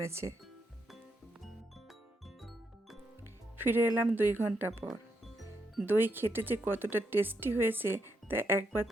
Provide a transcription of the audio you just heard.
হয়েছে। ফিরে এলাম 2 ঘন্টা পর। দই খেতে যে কতটা টেস্টি হয়েছে তা একবার।